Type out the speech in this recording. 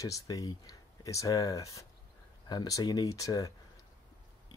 Is earth. So you need to.